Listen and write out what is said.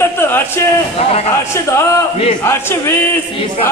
800, 810, 820.